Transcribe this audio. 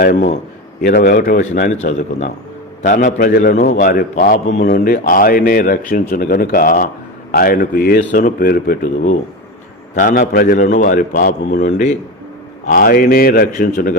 అధ్యాయము 21వ వచనాన్ని చదువుకుందాం. తన ప్రజలను వారి పాపము నుండి ఆయనే రక్షించును గనుక ఆయనకు యేసును పేరు పెట్టుదువు. తన ప్రజలను వారి పాపము నుండి ఆయనే రక్షించును.